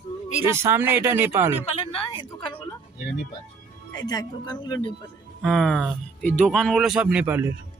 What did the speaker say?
এই সামনে এটা নেপাল। নেপালের না এই দোকানগুলো? এটা নেপাল। এই দেখ দোকানগুলো নেপালের। হ্যাঁ, এই দোকানগুলো সব নেপালের।